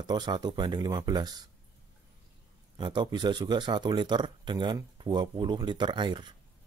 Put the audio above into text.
Atau 1:15. Atau bisa juga 1 liter dengan 20 liter air.